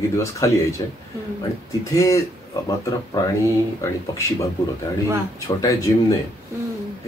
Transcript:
दिवस खाली यायचे आणि तिथे मात्र प्राणी आणि पक्षी भरपूर होते आणि छोट्या जिमने.